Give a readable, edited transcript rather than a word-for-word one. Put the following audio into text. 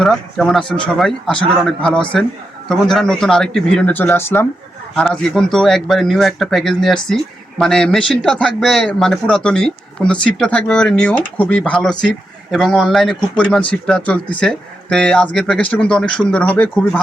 বন্ধুরা, কেমন আছেন সবাই? আশা করি অনেক ভালো আছেন। তো বন্ধুরা, নতুন আরেকটি ভিডিও নিয়ে চলে আসলাম। আর আজকে কিন্তু একবারে নিউ একটা প্যাকেজ নিয়ে আসছি। মানে মেশিনটা থাকবে মানে পুরাতনই, কিন্তু ছিপটা থাকবে এবারে নিউ, খুবই ভালো ছিপ এবং অনলাইনে খুব পরিমাণ ছিপটা চলতেছে। তো আজকের প্যাকেজটা কিন্তু অনেক সুন্দর হবে, খুবই ভালো।